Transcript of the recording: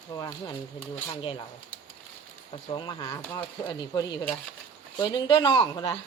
เพราะว่าเฮือนเพิ่นอยู่ทางยายเหลา ประสงค์มาหาเพราะอันนี้พอดีเพิ่นละ ถ้วยหนึงเด้อน้องเพิ่นละ